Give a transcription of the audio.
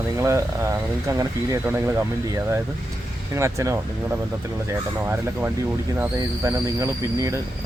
നിങ്ങൾക്ക് അങ്ങനെ ഫീൽ ചെയ്തിട്ടുണ്ടെങ്കിൽ നിങ്ങൾ കമൻറ്റ് ചെയ്യുക. അതായത് നിങ്ങളുടെ അച്ഛനോ നിങ്ങളുടെ ബന്ധത്തിലുള്ള ചേട്ടനോ ആരെങ്കിലൊക്കെ വണ്ടി ഓടിക്കുന്ന അതേ ഇതിൽ തന്നെ നിങ്ങൾ പിന്നീട്.